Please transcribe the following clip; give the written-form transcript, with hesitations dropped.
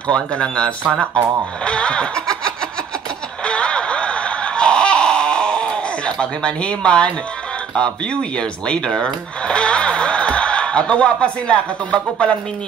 Kuan ka ng sana all. Paghiman-himan, a few years later. At wa pa sila, katong bago pa lang.